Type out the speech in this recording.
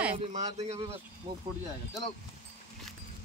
अभी मार देंगे, अभी बस मुंह फूट जाएगा। चलो।